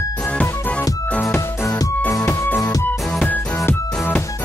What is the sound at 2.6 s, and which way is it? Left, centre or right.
Music, left.